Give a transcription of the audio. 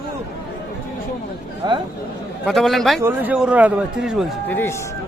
হ্যাঁ। কত বললেন ভাই? 40-এ গরু না ভাই, 30 বলছি। 30।